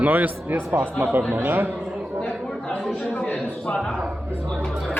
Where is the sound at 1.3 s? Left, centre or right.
Right.